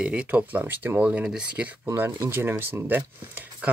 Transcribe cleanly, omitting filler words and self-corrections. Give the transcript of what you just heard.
Toplamıştım. All Yeni Skill. Bunların incelemesini de.